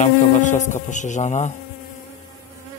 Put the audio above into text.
Ramka warszawska poszerzana.